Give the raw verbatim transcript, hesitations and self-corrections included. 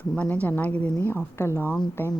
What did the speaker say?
ತುಂಬಾ ಚೆನ್ನಾಗಿದ್ದೀನಿ. After long time.